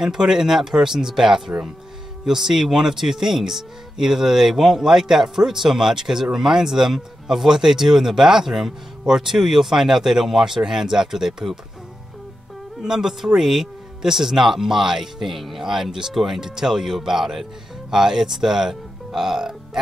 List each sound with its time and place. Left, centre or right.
0.0 s speech: centre
12.8 s speech: centre
15.6 s speech: centre
16.1 s speech: centre
16.3 s speech: centre